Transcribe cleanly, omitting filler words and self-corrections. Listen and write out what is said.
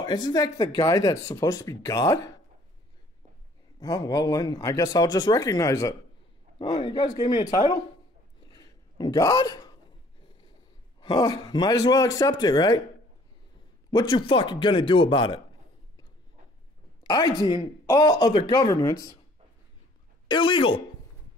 Isn't that the guy that's supposed to be God? Oh, well, then I guess I'll just recognize it. Oh, you guys gave me a title? I'm God? Huh, might as well accept it, right? What you fucking gonna do about it? I deem all other governments illegal.